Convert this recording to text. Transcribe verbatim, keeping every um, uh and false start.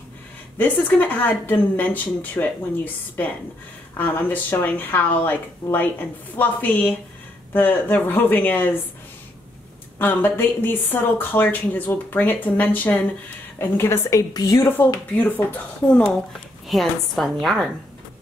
This is gonna add dimension to it when you spin. Um, I'm just showing how like light and fluffy the, the roving is. Um, but they, these subtle color changes will bring it dimension and give us a beautiful, beautiful tonal hand-spun yarn.